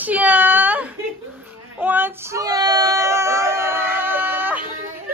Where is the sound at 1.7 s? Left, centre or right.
Centre.